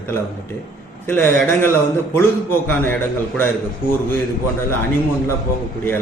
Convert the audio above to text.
இடத்துல வந்துட்டு சில இடங்களில் வந்து பொழுதுபோக்கான இடங்கள் கூட இருக்குது. கூர்கு இது போன்றெல்லாம் அனிமூன்லாம் போகக்கூடிய.